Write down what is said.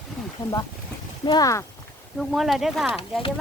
เห็นบ่ เนี่ยค่ะ สุกหมดแล้วเด้อค่ะ เดี๋ยวจะ